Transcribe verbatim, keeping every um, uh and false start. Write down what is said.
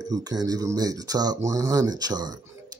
Who can't even make the top one hundred chart.